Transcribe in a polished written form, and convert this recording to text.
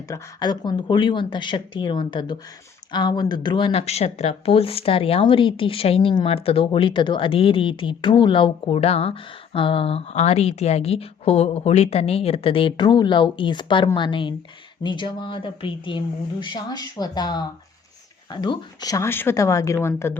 ಅದಕ್ಕೊಂದು ಹೊಳೆಯುವಂಥ ಶಕ್ತಿ ಇರುವಂಥದ್ದು. ಆ ಒಂದು ಧ್ರುವ ನಕ್ಷತ್ರ, ಪೋಲ್ ಸ್ಟಾರ್ ಯಾವ ರೀತಿ ಶೈನಿಂಗ್ ಮಾಡ್ತದೋ, ಹೊಳಿತದೋ, ಅದೇ ರೀತಿ ಟ್ರೂ ಲವ್ ಕೂಡ ಆ ರೀತಿಯಾಗಿ ಹೊಳಿತಾನೇ ಇರ್ತದೆ. True love is permanent. ನಿಜವಾದ ಪ್ರೀತಿ ಎಂಬುದು ಶಾಶ್ವತ, ಅದು ಶಾಶ್ವತವಾಗಿರುವಂಥದ್ದು.